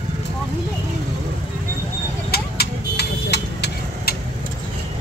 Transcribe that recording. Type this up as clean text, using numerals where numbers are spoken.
କହିଲେ।